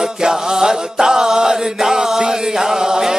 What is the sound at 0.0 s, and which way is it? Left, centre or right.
Chant, centre.